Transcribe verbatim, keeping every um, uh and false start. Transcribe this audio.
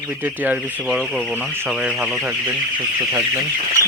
ভিডিওটি আর বেশি বড় করব না। সবাই ভালো থাকবেন, সুস্থ থাকবেন।